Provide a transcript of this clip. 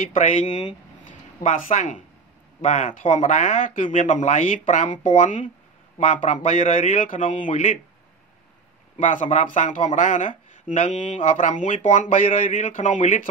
ប្រេងបាទសាំងបាទធម្មតាគឺមានតម្លៃ5000បាទ800រៀលក្នុង1លីត្របាទសម្រាប់សាំងធម្មតាណានិង6300រៀលក្នុង1លីត្រ។